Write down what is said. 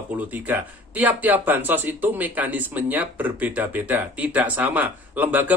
Tiap-tiap bansos itu mekanismenya berbeda-beda, tidak sama. Lembaga